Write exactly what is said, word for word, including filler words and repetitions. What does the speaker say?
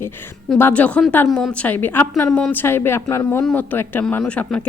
বা যখন তার মন চাইবে, আপনার মন চাইবে, আপনার মন মতো একটা মানুষ আপনাকে।